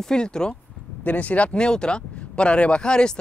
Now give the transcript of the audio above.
Filtro de densidad neutra para rebajar esta.